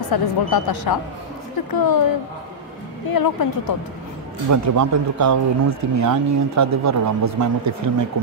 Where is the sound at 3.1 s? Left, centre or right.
Left.